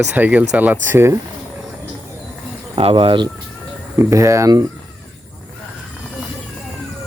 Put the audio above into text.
Cycle চালাচ্ছে, আবার van.